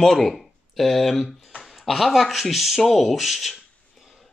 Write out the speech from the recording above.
Model. I have actually sourced